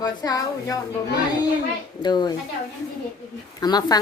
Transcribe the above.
บ่เช้าย้อนบ่มี โดย เอามาฟัง